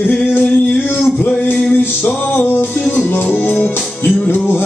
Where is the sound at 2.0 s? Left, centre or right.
Left.